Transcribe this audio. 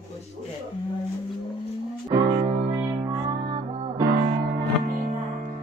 して。